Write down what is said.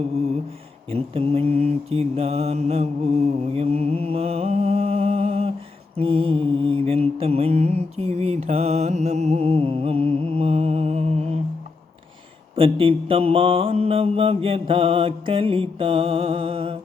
ఎంత మంచి దానవు అమ్మా, నీదెంత మంచి విధానము అమ్మా. పతిత మానవ వ్యధా కలిత.